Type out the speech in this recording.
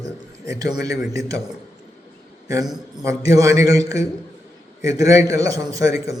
ഏറ്റവും വലിയ വിഡ്ഢിത്തമാണ്. ഞാൻ മദ്യപാനികൾക്ക് എതിരായിട്ടല്ല സംസാരിക്കുന്നത്.